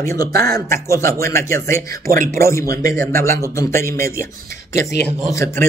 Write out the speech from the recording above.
Habiendo tantas cosas buenas que hacer por el prójimo en vez de andar hablando tontería y media. Que si es 12, 13.